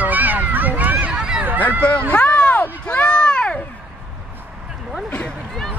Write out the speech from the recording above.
Helper! Help! Claire!